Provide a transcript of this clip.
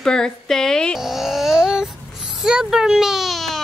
Birthday is Superman.